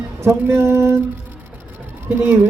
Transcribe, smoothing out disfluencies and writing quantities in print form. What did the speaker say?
정면, 휘닝이.